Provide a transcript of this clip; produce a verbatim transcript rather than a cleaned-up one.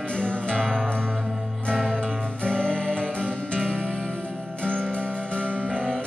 Your heart, have you begging please, begging.